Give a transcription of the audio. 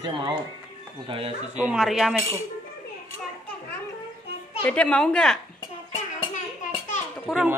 Dia mau udah ya sisi. Oh, Mariam iku. Dedek mau nggak? Kurang.